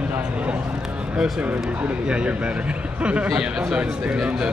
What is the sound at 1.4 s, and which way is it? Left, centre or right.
Speech, right.